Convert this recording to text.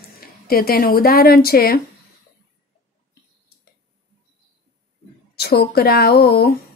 તો તેનું ઉદાહરણ છે છોકરાઓ.